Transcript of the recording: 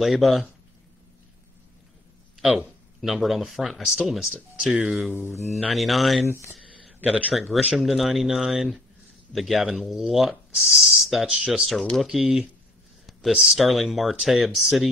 Leba. Oh, numbered on the front. I still missed it. To 99. Got the Trent Grisham to 99. The Gavin Lux. That's just a rookie. The Starling Marte.